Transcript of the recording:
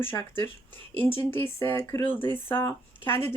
Yumuşaktır. İncindiyse, kırıldıysa, kendi